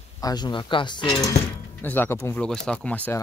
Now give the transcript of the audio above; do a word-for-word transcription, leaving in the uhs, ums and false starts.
Ajung acasă. Nu știu dacă pun vlogul ăsta acum seara.